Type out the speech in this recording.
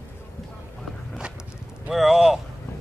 We're all.